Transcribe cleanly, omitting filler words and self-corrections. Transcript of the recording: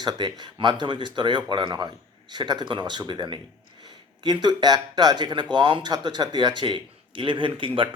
সাথে মাধ্যমিক স্তরেও পড়ানো হয়, সেটাতে কোনো অসুবিধা নেই। কিন্তু একটা যেখানে কম ছাত্রছাত্রী আছে, 11 কিংবা।